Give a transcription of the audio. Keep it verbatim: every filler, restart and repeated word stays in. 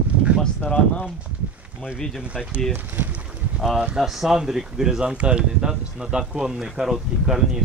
По сторонам мы видим такие, а, да, сандрик горизонтальный, да, то есть надоконный короткий карниз.